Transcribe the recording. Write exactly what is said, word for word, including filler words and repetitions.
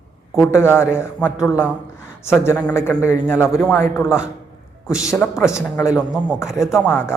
കൂട്ടുകാർ, മറ്റുള്ള സജ്ജനങ്ങളെ കണ്ടു കഴിഞ്ഞാൽ അവരുമായിട്ടുള്ള കുശല പ്രശ്നങ്ങളിലൊന്നും മുഖരിതമാകാം.